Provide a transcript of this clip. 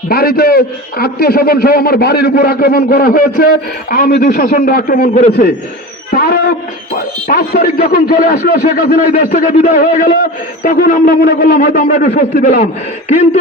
বাড়িতে আত্মীয় স্বজন সহ আমার বাড়ির উপর আক্রমণ করা হয়েছে, আওয়ামী দুঃশাসনরা আক্রমণ করেছে। তারও 5 তারিখ যখন চলে আসলো, শেখ হাসিনা এই দেশ থেকে বিদায় হয়ে গেল, তখন আমরা মনে করলাম হয়তো আমরা একটু স্বস্তি পেলাম। কিন্তু